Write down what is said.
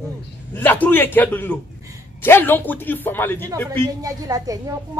Laturu ye kɛ doni don. Kɛ lɔn kotigi faama le di. Et puis ɲɛji la tɛ ɲɛ kuma.